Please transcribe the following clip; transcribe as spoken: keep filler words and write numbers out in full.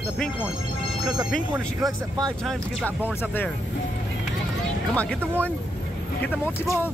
The pink one. Because the pink one, if she collects it five times, she gets that bonus up there. Come on, get the one. Get the multi-ball.